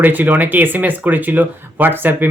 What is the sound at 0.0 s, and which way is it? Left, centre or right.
Speech, right.